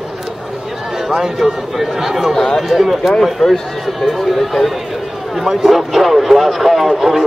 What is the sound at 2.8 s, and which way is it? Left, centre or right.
Speech, centre.